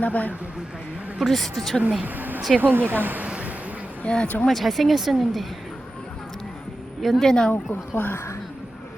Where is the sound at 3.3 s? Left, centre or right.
Right.